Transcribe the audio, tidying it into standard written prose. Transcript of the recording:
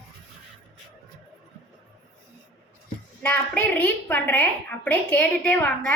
நான் அப்படியே ரீட் பண்ணுறேன், அப்படியே கேட்டுகிட்டே வாங்க.